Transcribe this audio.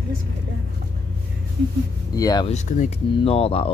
Yeah, we're just going to ignore that.